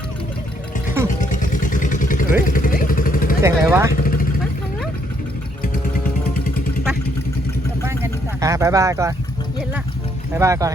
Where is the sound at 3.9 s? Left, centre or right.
Left.